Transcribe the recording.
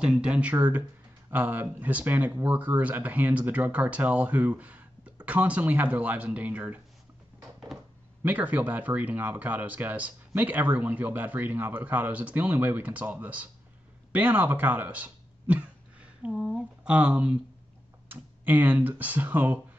Indentured Hispanic workers at the hands of the drug cartel who constantly have their lives endangered. Make her feel bad for eating avocados, guys. Make everyone feel bad for eating avocados. It's the only way we can solve this. Ban avocados. Aww. And so